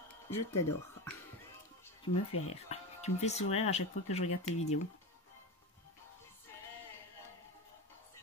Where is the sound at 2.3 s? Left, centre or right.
Centre.